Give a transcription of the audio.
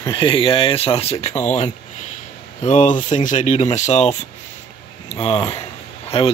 Hey guys, how's it going? Oh, the things I do to myself. I would